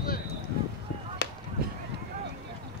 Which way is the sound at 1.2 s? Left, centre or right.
Left.